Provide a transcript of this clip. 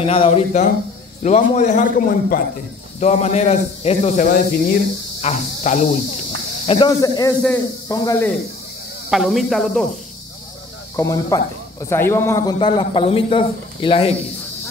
Nada ahorita. Lo vamos a dejar como empate. De todas maneras, esto se va a definir hasta el último. Entonces, ese, póngale palomita a los dos, como empate. O sea, ahí vamos a contar las palomitas y las X.